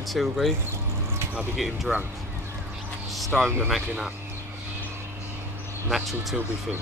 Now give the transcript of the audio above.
Tilbury, I'll be getting drunk, stoned and acting up. Natural Tilbury thing.